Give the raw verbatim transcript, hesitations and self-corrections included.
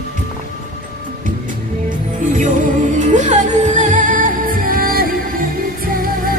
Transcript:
永恒了在。